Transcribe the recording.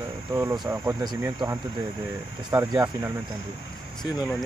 Todos los acontecimientos antes de estar ya finalmente en Río. Sí, no lo